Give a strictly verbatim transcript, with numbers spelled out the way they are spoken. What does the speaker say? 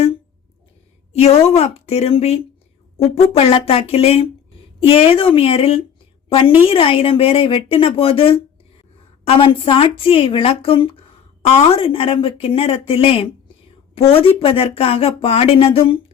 யோவாப் திரும்பி உப்பு பள்ளத்தாக்கிலே ஏதோமியரில் பன்னீராயிரம் பேரை வெட்டின போது அவன் சாட்சியை விளக்கும் ஆறு நரம்பு கின்னரத்திலே போதிப்பதற்காக பாடினதும்.